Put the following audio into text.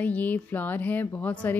ये फ्लावर है, बहुत सारे।